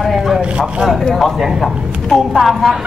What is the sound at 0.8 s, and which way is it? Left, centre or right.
A man's voice, centre.